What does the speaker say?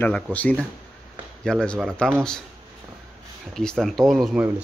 La cocina, ya la desbaratamos. Aquí están todos los muebles.